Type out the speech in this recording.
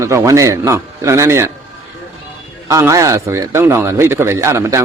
တော့ဝမ်းနေနော်ကျွန်တော်လည်းနေအာ900ဆိုရင်3000ဆိုလက်ဖက်တစ်ခွက်ပဲအဲ့ဒါမတန်။